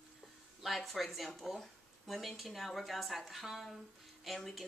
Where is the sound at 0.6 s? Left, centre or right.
Centre.